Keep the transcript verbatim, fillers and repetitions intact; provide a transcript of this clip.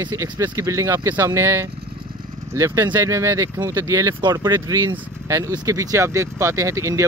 Express की building आपके सामने है। Left hand side में मैं देखूँ तो D L F corporate Greens and उसके पीछे आप देख पाते हैं तो इंडिया।